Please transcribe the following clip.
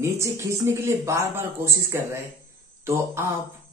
नीचे खींचने के लिए बार बार कोशिश कर रहे हैं, तो आप।